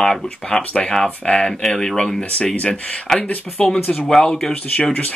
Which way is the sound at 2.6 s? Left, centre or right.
Left.